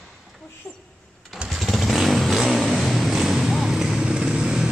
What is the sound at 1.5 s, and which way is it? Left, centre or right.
Vehicle, centre.